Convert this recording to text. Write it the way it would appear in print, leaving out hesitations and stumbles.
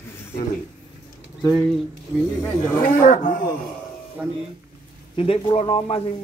Ngene. Sing wingi kae njaluk 40 kan. Sing ndek Kulon omah sing.